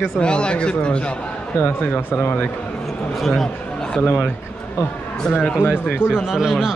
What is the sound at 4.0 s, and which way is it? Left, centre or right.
Speech, left.